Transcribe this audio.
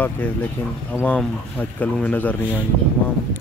ہے، لیکن عوام اڄ کل اونویں نظر نہیں آندی۔ عوام۔